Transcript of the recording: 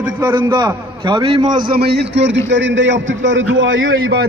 Vardıklarında, Kabe-i Muazzama'yı ilk gördüklerinde yaptıkları duayı ve ibadeti.